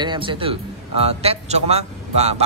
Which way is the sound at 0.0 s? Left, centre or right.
Centre.